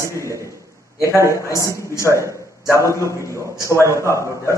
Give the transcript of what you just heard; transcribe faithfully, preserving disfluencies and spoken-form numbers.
Related. এখানে ICT বিষয়ে যাবতীয় ভিডিও সময় মতো আপলোড দেওয়ার।